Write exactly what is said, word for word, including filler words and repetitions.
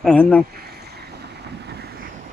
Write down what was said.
Ana.